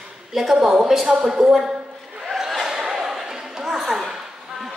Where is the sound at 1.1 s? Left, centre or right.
Right.